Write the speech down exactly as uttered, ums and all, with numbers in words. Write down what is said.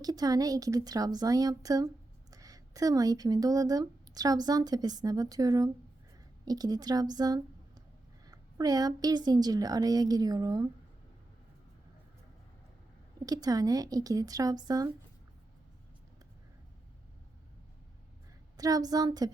İki tane ikili trabzan yaptım. Tığıma ipimi doladım. Trabzan tepesine batıyorum. İkili trabzan. Buraya bir zincirli araya giriyorum. İki tane ikili trabzan. Trabzan tepesine.